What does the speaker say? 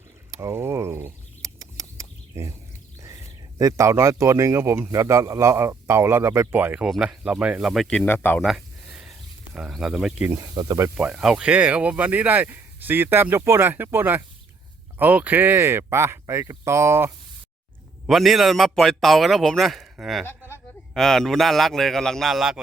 โอ้ นี่ ได้เต่าน้อยตัวหนึ่งครับผมเดี๋ยวเราเอาเต่าเราจะไปปล่อยครับผมนะเราไม่กินนะเต่านะ เราจะไม่กินเราจะไปปล่อยโอเคครับผมวันนี้ได้4 แต้มยกโป้หน่อยยกโป้หน่อย โอเคไปกันต่อ วันนี้เรามาปล่อยเต่ากันนะผมนะ ดูน่ารักเลยกำลังน่ารัก